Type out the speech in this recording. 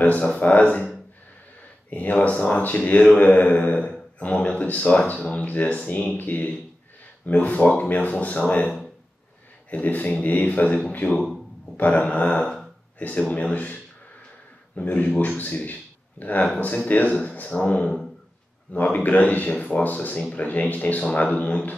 Essa fase. Em relação ao artilheiro, é um momento de sorte, vamos dizer assim, que meu foco e minha função é defender e fazer com que o Paraná receba o menos número de gols possíveis. Ah, com certeza, são 9 grandes reforços assim, pra gente, tem somado muito.